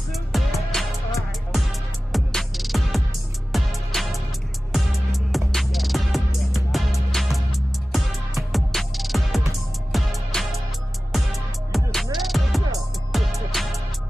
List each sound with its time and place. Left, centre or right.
0.1 s music: centre